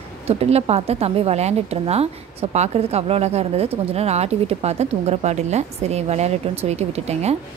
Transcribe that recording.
தொட்டிலில் பார்த்தா தம்பி விளையாண்டுட்டு இருந்தான். ஸோ பார்க்குறதுக்கு அவ்வளோ அழகாக இருந்தது. கொஞ்ச நேரம் ஆட்டி விட்டு பார்த்தா தூங்குற பாடு இல்லை. சரி விளையாடட்டும்னு சொல்லிட்டு விட்டுட்டேங்க.